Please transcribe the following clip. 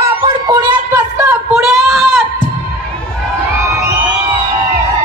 आपण पुण्यात बसलो, पुण्यात.